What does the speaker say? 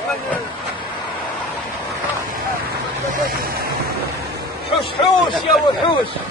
حوش حوش يا وحوش.